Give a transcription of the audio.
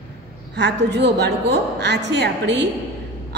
હા, તો જુઓ બાળકો, આ છે આપણી.